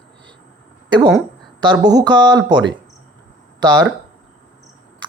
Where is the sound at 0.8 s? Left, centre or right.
Centre.